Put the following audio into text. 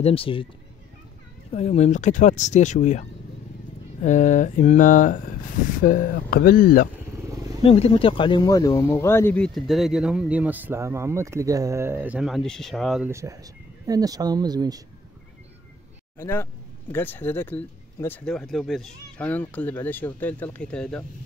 هذا مسجد. المهم لقيت فيها التسطيه شوية، اما قبل لا. المهم قلت لك ما تيوقع لهم والو، وغالبية الدراري ديالهم ديما الصلعه، ما عمرك تلقاه زعما عنده شي شعر ولا شي حاجة، لأن شعرهم ما زوينش. أنا جالس حدا واحد l'auberge، شحال أنا نقلب على شي اوتيل تلقيت هذا.